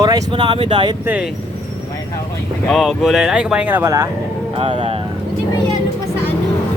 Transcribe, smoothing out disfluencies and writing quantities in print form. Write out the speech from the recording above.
Rice muna kami, diet eh. Kumain na ako. Oh, gulay. Ay, kumain ka na pala? Ah, Hindi ba yellow pa sa ano?